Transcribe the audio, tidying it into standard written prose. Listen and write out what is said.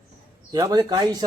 यामध्ये काय इशारा?